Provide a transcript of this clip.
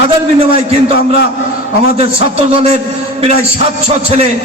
তাদের বিনিময়ে কিন্তু আমরা আমাদের ছাত্র দলের প্রায় 700 ছেলে।